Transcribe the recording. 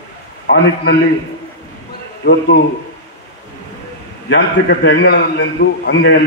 ಆ ನಿಟ್ಟಿನಲ್ಲಿ ಇವತ್ತು ಯಾಂತ್ರಿಕತೆ ಅಂಗಳದಲ್ಲೆಂದು ಅಂಗೈಯಲ್ಲಿ.